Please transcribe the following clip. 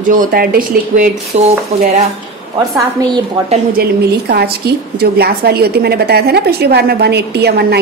जो होता है, dish liquid, soap वगैरह। और साथ में ये बॉटल मुझे मिली कांच की, जो ग्लास वाली होती है। मैंने बताया था ना पिछली बार मैं 180 या 190।